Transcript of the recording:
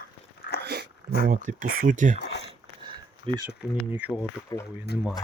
От, і по суті більше по ній нічого такого і немає.